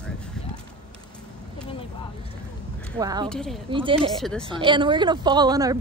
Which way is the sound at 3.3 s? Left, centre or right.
Centre.